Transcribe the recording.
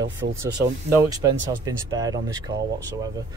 Filter, so no expense has been spared on this car whatsoever.